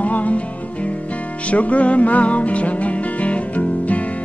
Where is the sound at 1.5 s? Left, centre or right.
Left.